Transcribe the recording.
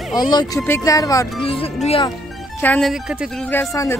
Allah, köpekler var. Rüya. Kendine dikkat et Rüzgar, sen de.